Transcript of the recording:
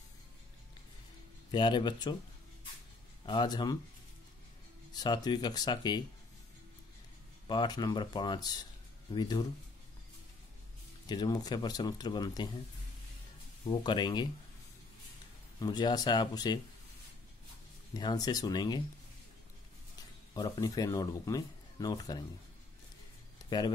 प्यारे बच्चों, आज हम सातवीं कक्षा के पाठ नंबर 5 विधुर के जो मुख्य प्रश्न उत्तर बनते हैं वो करेंगे। मुझे आशा है आप उसे ध्यान से सुनेंगे और अपनी फिर नोटबुक में नोट करेंगे। तो प्यारे।